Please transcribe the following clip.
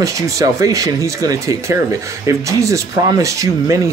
You salvation, he's going to take care of it. If Jesus promised you many